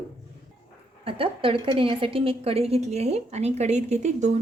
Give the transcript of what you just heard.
आता तडका देण्यासाठी मी एक कढई घेतली आहे आणि कढईत घेते 2.